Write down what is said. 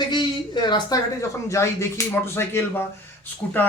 থেকেই রাস্তাঘাটে যখন যাই দেখি মোটরসাইকেল বা স্কুটার।